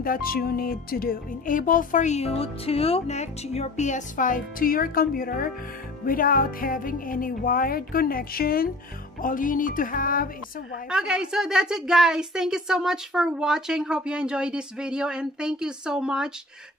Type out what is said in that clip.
That you need to do. Enable for you to connect your PS5 to your computer without having any wired connection. All you need to have is a Wi-Fi. Okay, so that's it, guys. Thank you so much for watching. Hope you enjoyed this video, and thank you so much